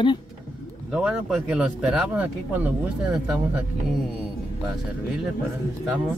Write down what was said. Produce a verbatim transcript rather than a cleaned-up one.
No, bueno, pues que lo esperamos aquí cuando gusten, estamos aquí para servirles, por eso estamos.